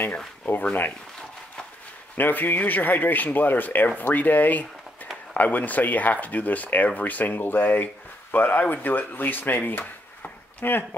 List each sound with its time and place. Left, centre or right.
0.5 s speech: left
2.1 s speech: left